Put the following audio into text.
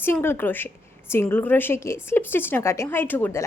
Single crochet. Single ക്രോഷയ്ക്ക് slip സ്റ്റിച്ചിനെക്കാട്ടിയും height കൂടുതലാണ്.